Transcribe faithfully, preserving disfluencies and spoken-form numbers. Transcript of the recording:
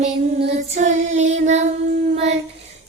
എന്നു ചൊല്ലി നമ്മൾ.